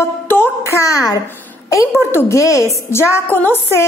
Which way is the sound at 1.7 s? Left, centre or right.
Left.